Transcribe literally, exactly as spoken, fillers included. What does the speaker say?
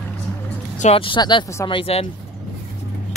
So I just sat there for some reason.